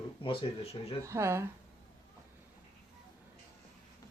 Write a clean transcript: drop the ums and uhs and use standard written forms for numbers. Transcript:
Masayı da söyleyeceğiz. He.